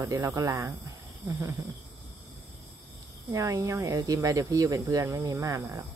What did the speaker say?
เดี๋ยวเราก็ล้าง ย่อยย่อยเออกินไปเดี๋ยวพี่อยู่เป็นเพื่อนไม่มีหมามาหรอก